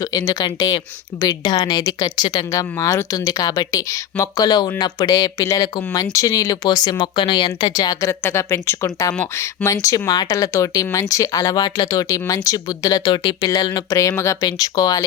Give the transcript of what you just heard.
ఎందుకంటే బిడ్డ అనేది ఖచ్చితంగా మారుతుంది కాబట్టి మొక్కలో ఉన్నప్పుడే పిల్లలకు మంచినీళ్ళు పోసి మొక్కను ఎంత జాగ్రత్తగా పెంచుకుంటామో మంచి మాటలతోటి, మంచి అలవాట్లతోటి, మంచి బుద్ధులతోటి పిల్లలను ప్రేమగా పెంచుకోవాలి.